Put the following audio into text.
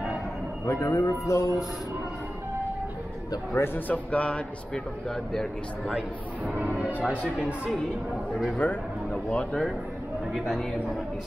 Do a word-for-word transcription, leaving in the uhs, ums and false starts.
Where the river flows, the presence of God, the Spirit of God, there is life. So as you can see, the river, the water, nakita niyo yung mga.